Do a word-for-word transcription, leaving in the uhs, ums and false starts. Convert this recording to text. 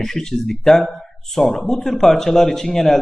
Çizdikten sonra bu tür parçalar için genelde